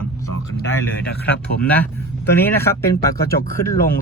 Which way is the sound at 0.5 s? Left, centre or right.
Left.